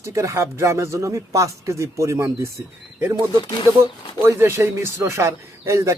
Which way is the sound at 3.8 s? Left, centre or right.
Right.